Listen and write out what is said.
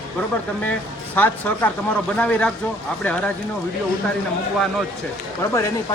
બરોબર, તમે સાથ સહકાર તમારો બનાવી રાખજો. આપણે હરાજીનો વિડીયો ઉતારીને મૂકવાનો જ છે, બરોબર? એની.